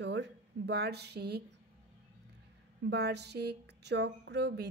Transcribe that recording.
বার্ষিক চক্রবৃদ্ধি।